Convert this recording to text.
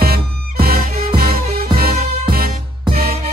(no speech)